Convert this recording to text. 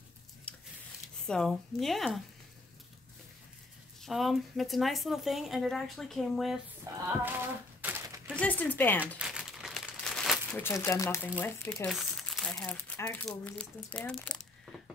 So, yeah. It's a nice little thing, and it actually came with a resistance band, which I've done nothing with because I have actual resistance bands. But